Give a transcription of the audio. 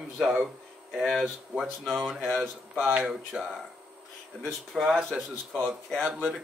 Comes out as what's known as biochar. And this process is called catalytic.